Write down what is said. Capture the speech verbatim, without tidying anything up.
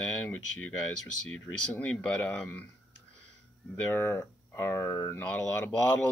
Which you guys received recently, but um, there are not a lot of bottles.